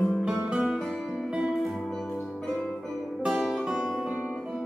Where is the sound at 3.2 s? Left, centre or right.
Centre.